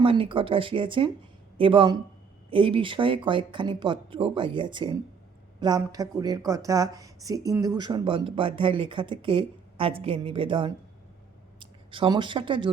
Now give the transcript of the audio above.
আমার নিকট আসিয়াছেন এবং এই বিষয়ে কয়েকখানি পত্রও পাইয়াছেন। রাম ঠাকুরের কথা শ্রী ইন্দুভূষণ বন্দ্যোপাধ্যায়ের লেখা থেকে আজকের নিবেদন। সমস্যাটা।